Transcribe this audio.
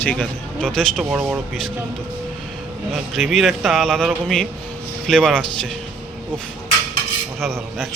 ঠিক আছে, যথেষ্ট বড় বড় পিস কিন্তু। গ্রেভির একটা আলাদা রকমই ফ্লেভার আসছে। উফ, অসাধারণ।